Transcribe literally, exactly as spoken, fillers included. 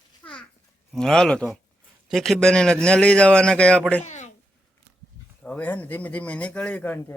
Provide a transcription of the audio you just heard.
હાલો તો તીખી બેન ને લઈ જવાના કઈ આપણે. હવે હે ને ધીમે ધીમે નીકળી, કારણ કે.